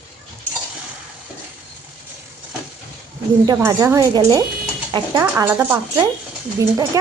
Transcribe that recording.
ডিমটা ভাজা হয়ে গেলে একটা আলাদা পাত্রে ডিমটাকে।